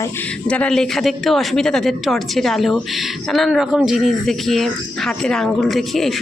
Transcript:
যারা লেখা দেখতেও অসুবিধা তাদের টর্চের আলো, নানান রকম জিনিস দেখিয়ে, হাতের আঙ্গুল দেখিয়ে এই।